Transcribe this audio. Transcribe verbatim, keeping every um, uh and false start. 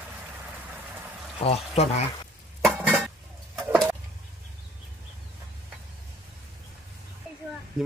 好，端盘。